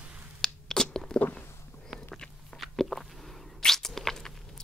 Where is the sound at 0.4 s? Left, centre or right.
Centre.